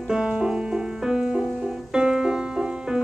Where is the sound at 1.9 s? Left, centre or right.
Centre.